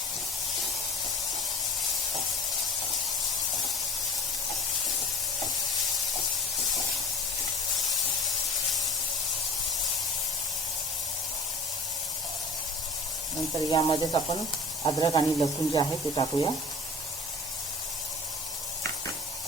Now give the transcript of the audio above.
नंतर यामध्येच आपण अद्रक आणि लसूण जे आहे ते टाकूया.